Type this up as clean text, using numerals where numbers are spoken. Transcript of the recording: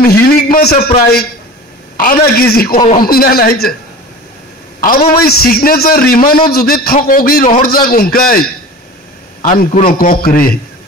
Hilik masa prai adha kg kolom na nai je. Abo bai signature rimano jodi thokogwi rohorjak hwnkhe, ani kuno kok kwrwi.